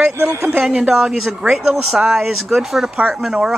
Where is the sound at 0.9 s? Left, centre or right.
Centre.